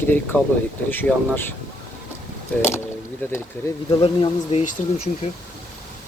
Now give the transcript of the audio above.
Delik kablo delikleri, şu yanlar vida delikleri. Vidalarını yalnız değiştirdim çünkü.